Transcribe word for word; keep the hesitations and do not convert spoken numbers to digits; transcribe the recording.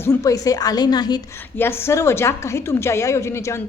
अजून पैसे आले नाहीत, या सर्व ज्या काही तुमच्या या योजनेच्या.